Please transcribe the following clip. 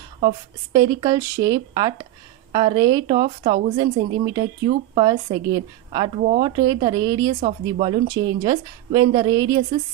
Of spherical shape at a rate of 1000 centimeter cube per second. At what rate the radius of the balloon changes when the radius is